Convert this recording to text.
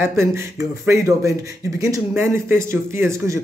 Happen, you're afraid of, and you begin to manifest your fears because you're